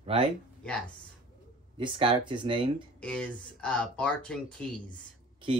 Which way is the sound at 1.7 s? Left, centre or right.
Centre.